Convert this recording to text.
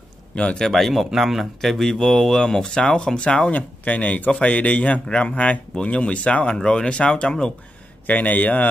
Rồi cây 715 nè, cây Vivo 1606 nha. Cây này có Face ID ha, RAM 2, bộ nhớ 16, Android nó 6 chấm luôn. Cây này.